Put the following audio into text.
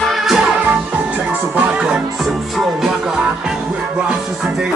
Tanks of vodka, sip slow rocker, I whip rhymes since the day.